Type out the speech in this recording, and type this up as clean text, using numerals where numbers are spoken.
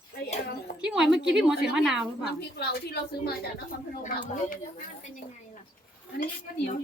พี่หมวยเมื่อกี้พี่หมวยใส่มะนาวหรือเปล่า น้ำพริกเราที่เราซื้อมาจากนครพนมอะ มันเป็นยังไงล่ะ อันนี้ข้าวเหนียว